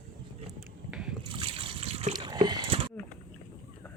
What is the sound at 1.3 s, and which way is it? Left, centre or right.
Water, right.